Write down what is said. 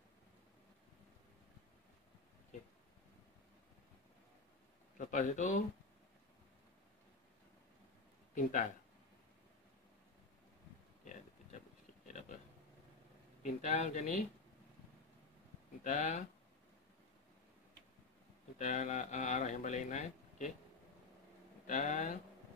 Okey. Lepas itu pintal. Ya, ada tercabut sikit, tak apa. Pintal macam ni. Pintal. Pintal arah yang berlainan. Okey. Pintal.